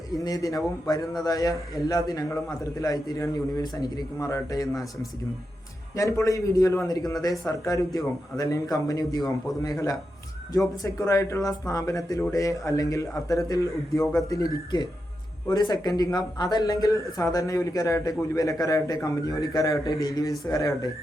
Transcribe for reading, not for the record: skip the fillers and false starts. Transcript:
ഇന്നേ ദിനവും വരുന്നതായ എല്ലാ ദിനങ്ങളും അത്തരത്തിലായിത്തീരാൻ യൂണിവേഴ്സ് അനുഗ്രഹിക്കുമാറാകട്ടെ എന്ന് ആശംസിക്കുന്നു. ഞാനിപ്പോൾ ഈ വീഡിയോയിൽ വന്നിരിക്കുന്നത് സർക്കാർ ഉദ്യോഗം, അതല്ലെങ്കിൽ കമ്പനി ഉദ്യോഗം, പൊതുമേഖല ജോബ് സെക്യൂറായിട്ടുള്ള സ്ഥാപനത്തിലൂടെ അല്ലെങ്കിൽ അത്തരത്തിൽ ഉദ്യോഗത്തിലിരിക്കെ ഒരു സെക്കൻഡ് ഇൻകം, അതല്ലെങ്കിൽ സാധാരണ ജോലിക്കാരാകട്ടെ, കൂലിവേലക്കാരാകട്ടെ, കമ്പനി ജോലിക്കാരാകട്ടെ, ഡെയിലി വേജസുകാരാകട്ടെ,